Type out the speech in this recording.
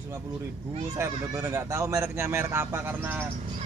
50.000. Saya benar-benar nggak tahu mereknya merek apa karena